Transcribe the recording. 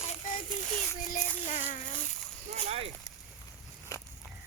เตอร์ที่พี่ไปเล่นน้ำ อะไร